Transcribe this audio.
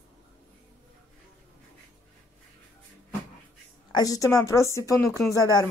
A že to mám proste ponúknuť zadarmo.